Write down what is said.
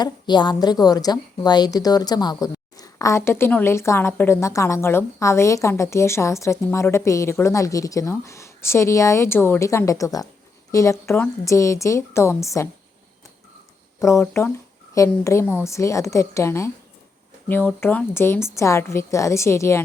യാന്ത്രികോർജം വൈദ്യുതോർജമാകുന്നു. ആറ്റത്തിനുള്ളിൽ കാണപ്പെടുന്ന കണങ്ങളും അവയെ കണ്ടെത്തിയ ശാസ്ത്രജ്ഞന്മാരുടെ പേരുകളും നൽകിയിരിക്കുന്നു. ശരിയായ ജോഡി കണ്ടെത്തുക. Electron J. J. Thomson. Proton Henry Moseley, അത് തെറ്റാണ്. ന്യൂട്രോൺ ജെയിംസ് ചാഡ്വിക്ക്, അത് ശരിയാണ്.